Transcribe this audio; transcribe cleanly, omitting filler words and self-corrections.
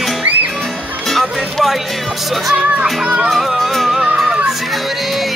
A beth wael yw, so ti'n gwybod.